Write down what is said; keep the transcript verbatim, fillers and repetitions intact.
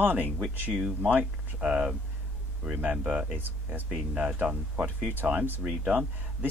Which you might um, remember is, has been uh, done quite a few times, redone. This